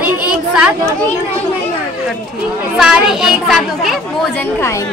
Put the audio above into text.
सारे एक साथ होके भोजन खाएंगे।